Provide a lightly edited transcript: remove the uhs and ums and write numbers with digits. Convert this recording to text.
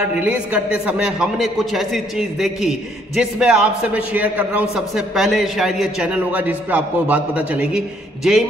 Release करते समय हमने कुछ ऐसी चीज देखी जिसमें आपसे मैं शेयर कर रहा हूं। सबसे पहले शायद ये चैनल होगा जिस पे आपको बात पता चलेगी। जेईई।